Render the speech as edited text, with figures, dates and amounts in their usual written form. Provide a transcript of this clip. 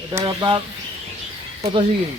এটা আপনার 85 কেজি।